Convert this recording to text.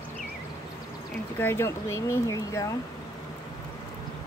And if you guys don't believe me, here you go.